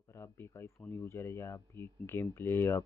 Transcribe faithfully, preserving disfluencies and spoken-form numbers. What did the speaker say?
अगर आप भी एक आईफोन यूजर है या आप भी गेम प्ले या।